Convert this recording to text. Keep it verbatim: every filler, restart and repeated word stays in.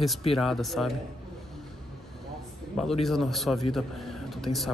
Respirada, sabe? Valoriza na sua vida. Tu tem saúde.